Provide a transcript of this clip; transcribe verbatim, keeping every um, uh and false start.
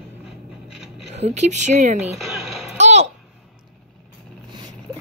Who keeps shooting at me? Oh!